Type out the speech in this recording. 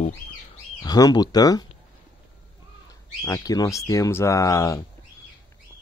Rambutan. Aqui nós temos a